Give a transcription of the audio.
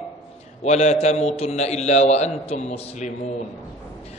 ولا تموتن إلا وأنتم مسلمون.